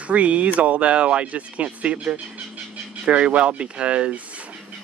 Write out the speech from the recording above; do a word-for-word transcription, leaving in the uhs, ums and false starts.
Trees, although I just can't see it very, very well because